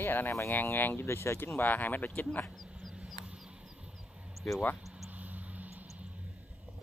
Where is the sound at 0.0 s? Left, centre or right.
Left.